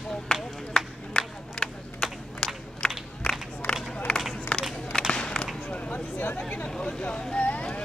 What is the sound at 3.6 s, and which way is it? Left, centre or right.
Run, left.